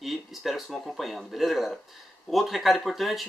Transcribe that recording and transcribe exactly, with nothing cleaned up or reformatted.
E espero que vocês vão acompanhando, beleza, galera? Outro recado importante.